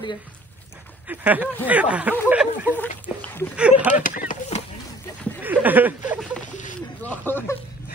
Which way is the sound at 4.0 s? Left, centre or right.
Left.